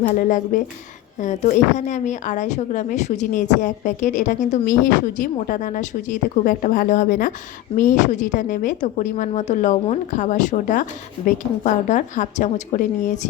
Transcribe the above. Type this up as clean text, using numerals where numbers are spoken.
ভালো লাগবে। তো এখানে আমি 250 গ্রামের সুজি নিয়েছি এক প্যাকেট। এটা কিন্তু মিহি সুজি, মোটা দানা সুজিতে খুব একটা ভালো হবে না, মিহি সুজিটা নেবে। তো পরিমাণ মতো লবণ, খাবার soda, baking powder half চামচ করে নিয়েছি।